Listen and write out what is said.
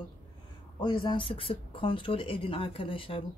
O yüzden sık sık kontrol edin arkadaşlar bu.